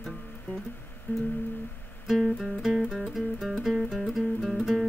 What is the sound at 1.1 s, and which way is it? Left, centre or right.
Music, left.